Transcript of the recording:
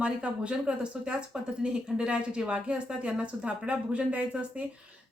कुमारिका भोजन करत असतो, त्याच पद्धतीने हे खंडेरायाचे जे वाघे असतात यांना सुद्धा आपल्याला भोजन द्यायचं असते.